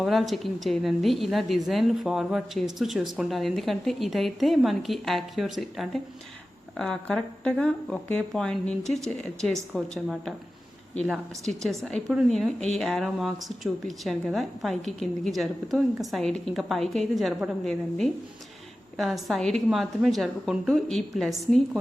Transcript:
Overall checking చేయనండి, ఇలా డిజైన్లు ఫార్వర్డ్ చేస్తూ చూసుకుంటాను. ఎందుకంటే ఇదైతే మనకి యాక్యురసీ అంటే కరెక్ట్గా ఒకే పాయింట్ నుంచి చేసుకోవచ్చు అనమాట. ఇలా స్టిచ్చెస్ ఇప్పుడు నేను ఈ యారో మార్క్స్ చూపించాను కదా, పైకి కిందికి జరుపుతూ ఇంకా సైడ్కి, ఇంకా పైకి అయితే జరపడం లేదండి, సైడ్కి మాత్రమే జరుపుకుంటూ ఈ ప్లస్ని.